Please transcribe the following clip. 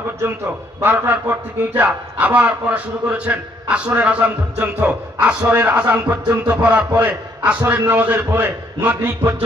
পর্যন্ত, 12টার পর থেকে ওইটা আবার পড়া শুরু করেছেন আসরের আজান পর্যন্ত। আসরের আজান পর্যন্ত পড়ার পরে আসরের নামাজের পরে মাগরিব পর্যন্ত।